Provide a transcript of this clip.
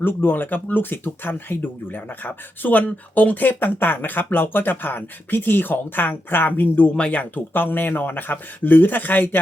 ลูกดวงแล้วก็ลูกศิษย์ทุกท่านให้ดูอยู่แล้วนะครับ ส่วนองค์เทพต่างๆนะครับ เราก็จะผ่านพิธีของทางพราหมณ์ฮินดูมาอย่างถูกต้องแน่นอนนะครับ หรือถ้าใครจะ